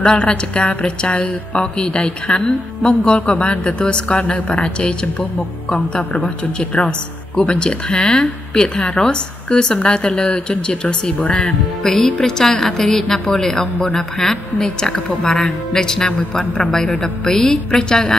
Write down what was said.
ដល់រជ្ជកាលព្រះចៅអគីដៃខាន់ ម៉ុងហ្គោលក៏បានទទួលស្គាល់នៅបរាជ័យចំពោះមុខកងទ័ពរបស់ជនជាតិរុស។ គួរបញ្ជាក់ថា ពាក្យថារុសគឺសំដៅទៅលើជនជាតិរុស្ស៊ីបុរាណ។ 2 ព្រះចៅអធិរាជណាប៉ូឡេអុងបូណាផាតនៃចក្រភពបារាំង។ នៅឆ្នាំ1812 ព្រះចៅអ